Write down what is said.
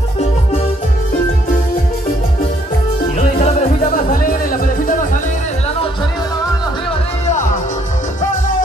Y dónde está la parejita más alegre, la parejita más alegre de la noche? Arriba la mano, arriba, arriba.